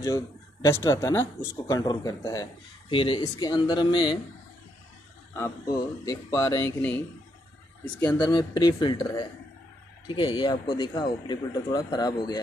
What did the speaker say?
जो डस्ट रहता है ना उसको कंट्रोल करता है। फिर इसके अंदर में आप देख पा रहे हैं कि नहीं, इसके अंदर में प्री फिल्टर है, ठीक है। ये आपको दिखा, वो प्री फिल्टर थोड़ा ख़राब हो गया।